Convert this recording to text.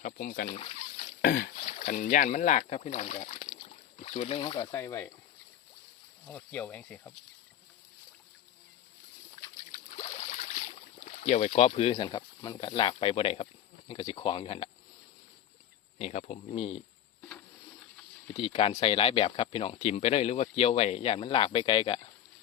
ครับผมกัน กันย่านมันหลากครับพี่น้องก็ อีกสูตรหนึงเขาก็ใส่ไว้ เขาก็เกี่ยวไว้จังซี่ครับ เกี่ยวไว้กอพื้นสันครับ มันก็ลากไปบ่ได้ครับมันก็สิของอยู่หั่นละ นี่ครับผมมี วิธีการใส่หลายแบบครับพี่น้องทิ่มไปเลยหรือว่าเกี่ยวไว้ย่านมันลากไปไกลก็